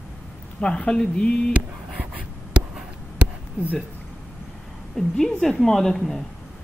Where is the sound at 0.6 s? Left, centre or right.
Centre.